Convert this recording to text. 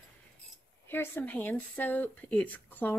Here's some hand soap. It's